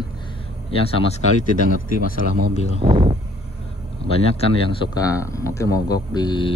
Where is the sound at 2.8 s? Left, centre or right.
Centre.